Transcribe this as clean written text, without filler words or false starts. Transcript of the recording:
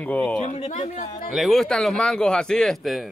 ¿Le gustan los mangos así, este?